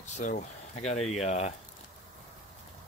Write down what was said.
So I got a